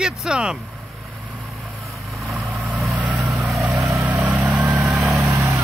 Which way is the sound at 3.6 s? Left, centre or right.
Right.